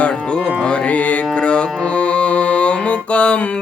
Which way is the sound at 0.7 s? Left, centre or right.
Left.